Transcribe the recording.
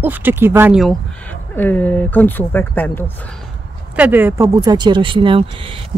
Uszczykiwaniu końcówek pędów. Wtedy pobudzacie roślinę.